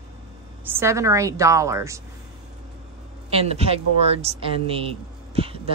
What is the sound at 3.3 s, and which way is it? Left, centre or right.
A woman's voice, centre.